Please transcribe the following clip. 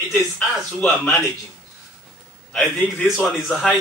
It is us who are managing. I think this one is a high.